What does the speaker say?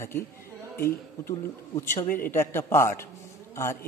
থাকি। এই পুতুল উৎসবের এটা একটা পার্ট। আর।